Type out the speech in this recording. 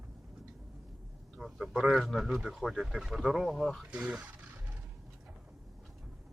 Тут обережно люди ходять і по дорогах, і.